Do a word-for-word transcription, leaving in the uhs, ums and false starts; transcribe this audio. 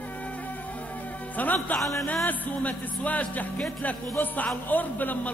صنفت على ناس وما تسواش، ضحكت لك ودوست على القرب لما.